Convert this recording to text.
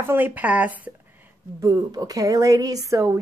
Definitely past boob, okay, ladies? So